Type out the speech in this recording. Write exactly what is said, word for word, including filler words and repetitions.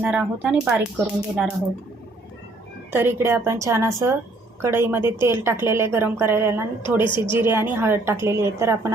आहोत आणि बारीक करून घेणार आहोत. तर इकडे आपण छान असं कढईमध्ये तेल टाकलेलं आहे गरम करायला आणि थोडेसे जिरे आणि हळद टाकलेली आहे. तर आपण.